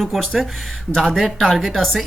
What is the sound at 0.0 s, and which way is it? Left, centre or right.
Speech, centre.